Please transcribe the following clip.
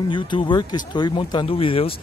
Un youtuber que estoy montando videos.